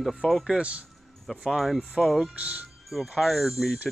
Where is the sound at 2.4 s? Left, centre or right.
Right.